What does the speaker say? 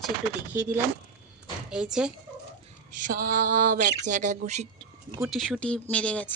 একটু দেখিয়ে দিলাম। এই যে সব এক জায়গায় গুটিসুটি মেরে গেছে।